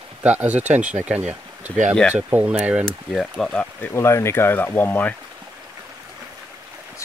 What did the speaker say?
That as a tensioner, can you? To be able to pull now and... Yeah, like that. It will only go that one way.